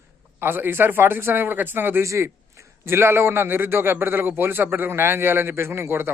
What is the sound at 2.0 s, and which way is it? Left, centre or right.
A man's voice, right.